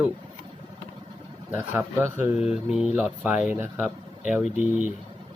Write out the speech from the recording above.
นะครับ ก็คือมีหลอดไฟนะครับ LED.